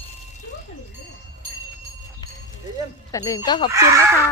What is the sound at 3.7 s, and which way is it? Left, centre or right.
Speech, centre.